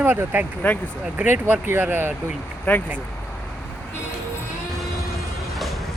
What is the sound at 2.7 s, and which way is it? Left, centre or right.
Speech, left.